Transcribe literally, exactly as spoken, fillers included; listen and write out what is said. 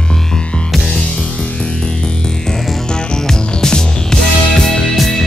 (no speech)